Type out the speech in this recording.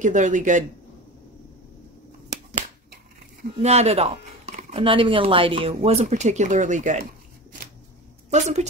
Particularly good. Not at all. I'm not even going to lie to you. Wasn't particularly good. Wasn't